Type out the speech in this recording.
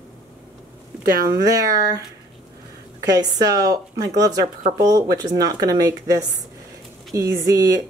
Down there. Okay, so my gloves are purple, which is not gonna make this easy.